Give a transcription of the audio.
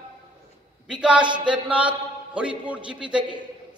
বিকাশ Debnath Haripur GP থেকে।